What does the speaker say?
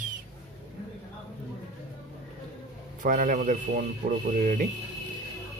Finally আমাদের phone পুরোপুরি ready.